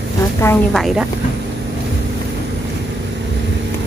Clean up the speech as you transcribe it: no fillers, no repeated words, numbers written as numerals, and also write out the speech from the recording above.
Căn như vậy đó.